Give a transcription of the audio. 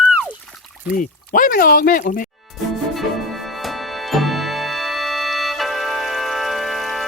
นี่ ไว้มันออกแม่ โอ้ยแม่